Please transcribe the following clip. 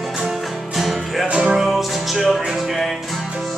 Death rose to children's games.